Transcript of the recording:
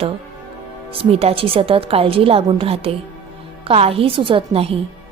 स्मिताची सतत काळजी लागून राहते. काही सुचत नाही.